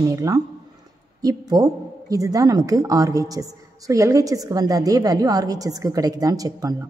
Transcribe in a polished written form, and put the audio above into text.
பண்ணிடலாம். இப்போது இதுதான் நமக்கு ஆர்ஹெச்எஸ். ஸோ எல்ஹெச்எஸ்க்கு வந்த அதே வேல்யூ ஆர்ஹெச்எஸ்க்கு கிடைக்குதான்னு செக் பண்ணலாம்.